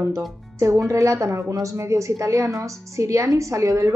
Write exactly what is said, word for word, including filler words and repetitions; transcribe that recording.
Según relatan algunos medios italianos, Sirianni salió del